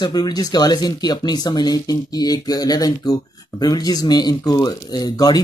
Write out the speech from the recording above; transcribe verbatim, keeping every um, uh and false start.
Privileges के हवाले से इनकी अपनी समझ लें कि इनकी एक अलहदा इनको प्रिविलेजेस में इनको गाड़ी।